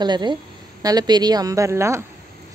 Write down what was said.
Colour, நல்ல பெரிய umbrella.